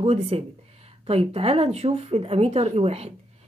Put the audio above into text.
جهد ثابت. طيب تعالى نشوف الاميتر A1.